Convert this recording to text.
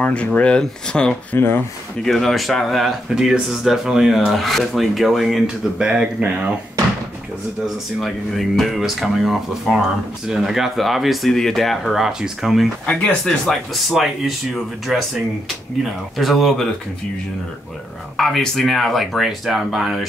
Orange and red, so you know, you get another shot of that. Adidas is definitely going into the bag now, because it doesn't seem like anything new is coming off the farm. So then I got obviously the Adapt Huarache's coming. I guess there's like the slight issue of addressing, you know, there's a little bit of confusion or whatever. Obviously now I've like branched out and buying other